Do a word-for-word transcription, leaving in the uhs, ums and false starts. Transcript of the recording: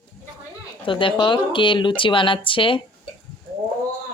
তো দেখো কে লুচি বানাচ্ছে।